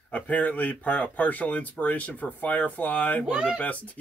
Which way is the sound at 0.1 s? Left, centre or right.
Left.